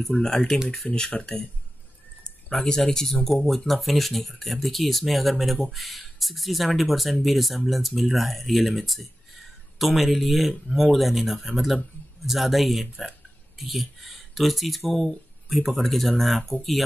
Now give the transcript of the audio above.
बिल्कुल ultimate finish करते हैं, बाकी सारी चीज़ों को वो इतना फिनिश नहीं करते। अब देखिए इसमें अगर मेरे को 60-70% भी रिसेम्बलेंस मिल रहा है रियल इमेज से तो मेरे लिए more than enough है, मतलब ज़्यादा ही है इनफैक्ट, ठीक है। तो इस चीज़ को भी पकड़ के चलना है आपको कि।